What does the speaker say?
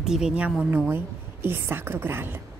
Diveniamo noi il Sacro Graal.